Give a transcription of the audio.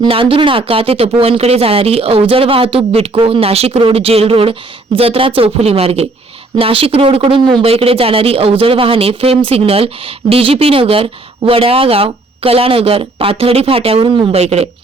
नांदूर नाका ते तपोवनकडे जाणारी अवजड वाहतूक Bytco, Nashik road, gel road, जत्रा चौफुली मार्गे. नाशिक रोडकडून मुंबईकडे जाणारी अवजड वाहने fame signal, DGP नगर, वडाळागाव, कलानगर, पाथर्डी फाट्यावरून मुंबईकडे.